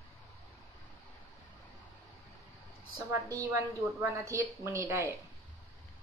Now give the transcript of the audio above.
สวัสดีวันหยุดวันอาทิตย์ มื้อนี้ได้